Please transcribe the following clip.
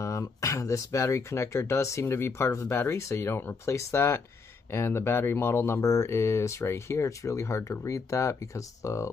This battery connector does seem to be part of the battery, so you don't replace that. And the battery model number is right here. It's really hard to read that because the